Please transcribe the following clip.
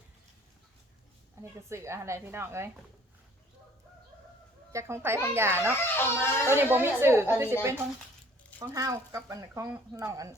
อันนี้ก็เสืออะไรพี่น้องเอ้ย จากของไผของยาเนาะ ตัวนี้บ่มีสื่อก็คือสิเป็นของเฮากับอันของน้องอัน